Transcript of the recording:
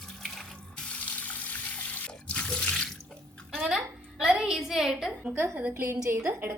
അങ്ങനെ വളരെ ഈസി ആയിട്ട് നമുക്ക് ഇത് ക്ലീൻ ചെയ്ത് എടുക്കാം.